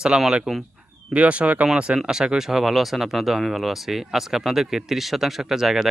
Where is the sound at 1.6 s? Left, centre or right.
Right.